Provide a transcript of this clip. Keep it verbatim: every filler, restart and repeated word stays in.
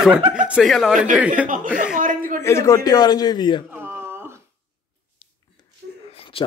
صحیح گل، اورنج ہوئی۔ اورنج کوٹی۔ اس کوٹی اورنج ہوئی وی آ۔